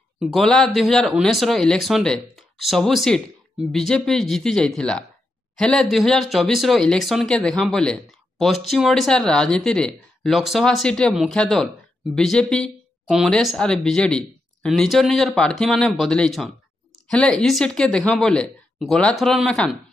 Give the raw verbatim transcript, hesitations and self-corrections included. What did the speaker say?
ଗଲା ଦୁଇ ହଜାର ଉଣେଇଶର ଇଲେକ୍ସନରେ ସବୁ ସିଟ୍ ବିଜେପି ଜିତି ଯାଇଥିଲା। ହେଲେ ଦୁଇ ହଜାର ଚବିଶର ଇଲେକ୍ସନକେ ଦେଖାଁ ବୋଇଲେ ପଶ୍ଚିମ ଓଡ଼ିଶାର ରାଜନୀତିରେ ଲୋକସଭା ସିଟ୍ରେ ମୁଖ୍ୟ ଦଳ ବିଜେପି, କଂଗ୍ରେସ ଆର୍ ବିଜେଡି ନିଜର ନିଜର ପ୍ରାର୍ଥୀମାନେ ବଦଲେଇଛନ୍। ହେଲେ ଇ ସିଟ୍କେ ଦେଖାଁ ବୋଇଲେ ଗଲା ଥରର୍ ମେଖାନ୍।